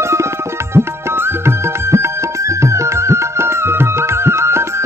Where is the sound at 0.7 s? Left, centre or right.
Right.